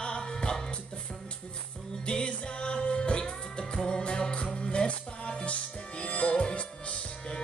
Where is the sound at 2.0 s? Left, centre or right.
Left.